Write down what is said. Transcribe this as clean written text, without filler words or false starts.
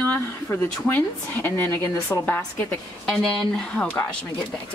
For the twins, and then again this little basket, and then, oh gosh, let me get back.